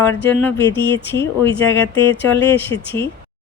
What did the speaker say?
জন্য বেরিয়েছি ওই জায়গাতে চলে এসেছি।